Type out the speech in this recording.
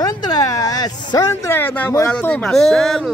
Sandra, é Sandra, é namorada de Marcelo.